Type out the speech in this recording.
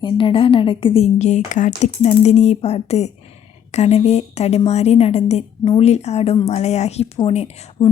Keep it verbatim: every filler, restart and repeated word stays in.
என்னடா நடக்குது இங்கே? கார்த்திக் நந்தினியை பார்த்து, கனவே தடுமாறி நடந்தேன். நூலில் ஆடும் மலையாகிப் போனேன். உன்.